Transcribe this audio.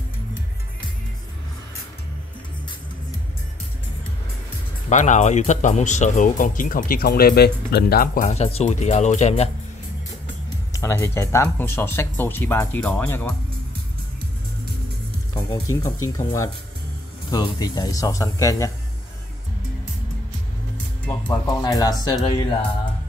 Bác nào yêu thích và muốn sở hữu con 9090DB đình đám của hãng Sansui thì alo cho em nhé. Con này thì chạy 8 con sò sắt Toshiba chữ đỏ nha các bác. Còn con 9090 thường thì chạy sò xanh ken nha. Vâng, và con này là series là.